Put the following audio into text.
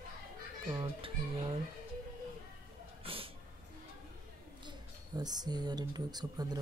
8000, 80,000 into 115।